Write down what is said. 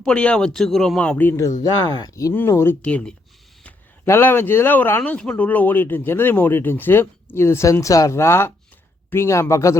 உருப்படியாக வச்சுக்கிறோமா அப்படின்றது தான் இன்னொரு கேள்வி. நல்லா இருந்துச்சு. இதில் ஒரு அனௌன்ஸ்மெண்ட் உள்ளே ஓடிட்டு இருந்துச்சு. என்ன தெரியுமா ஓடிட்டு இருந்துச்சு? இது சென்சாரா, பீங்கான் பக்கத்தில்.